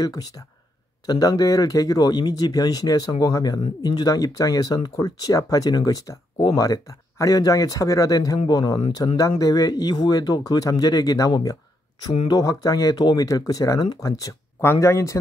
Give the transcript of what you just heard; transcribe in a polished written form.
것이다. 전당대회를 계기로 이미지 변신에 성공하면 민주당 입장에선 골치 아파지는 것이다. 고 말했다. 한 위원장의 차별화된 행보는 전당대회 이후에도 그 잠재력이 남으며 중도 확장에 도움이 될 것이라는 관측. 광장인.